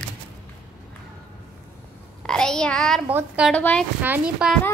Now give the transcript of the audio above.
अरे यार बहुत कड़वा है, खा नहीं पा रहा।